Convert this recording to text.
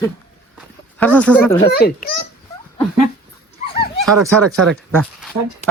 Sir, sir, sir, sir. সারক সারক সারক।